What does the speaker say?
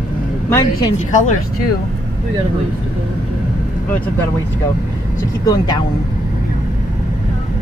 Mine changed colors too. We got a ways to go. Oh, it's got a ways to go. So keep going down.